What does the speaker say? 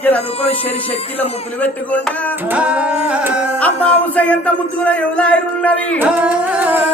అనుకోని శరి శక్తిలో ముద్దులు పెట్టుకుంటా అమ్మా ఉస ఎంత ముద్దుల ఎవలాయరున్నది.